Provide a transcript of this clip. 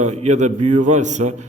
ya da büyü varsa